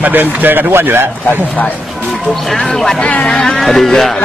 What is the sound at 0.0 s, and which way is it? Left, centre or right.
Speech, right.